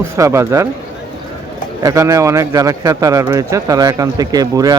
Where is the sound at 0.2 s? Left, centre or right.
Centre.